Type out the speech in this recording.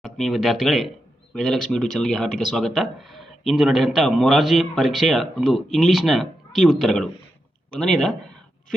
ಆತ್ಮೀಯ ವಿದ್ಯಾರ್ಥಿಗಳೇ, ವೇದಲಕ್ಷ್ಮಿ ಯೂಟ್ಯೂಬ್ ಚಾನಲ್ಗೆ ಹಾರ್ದಿಕ ಸ್ವಾಗತ. ಇಂದು ನಡೆದಂಥ ಮೊರಾರ್ಜಿ ಪರೀಕ್ಷೆಯ ಒಂದು ಇಂಗ್ಲೀಷ್ನ ಕೀ ಉತ್ತರಗಳು. ಒಂದನೇದ.